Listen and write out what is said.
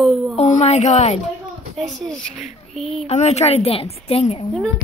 Oh my god. This is creepy. I'm gonna try to dance. Dang it.